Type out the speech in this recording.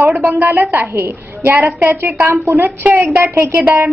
गौडबंगालच आहे. या रस्त्याचे काम पुनश्च एकदा ठेकेदारांकडे.